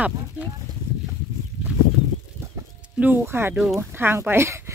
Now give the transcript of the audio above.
ดูค่ะดูทางไป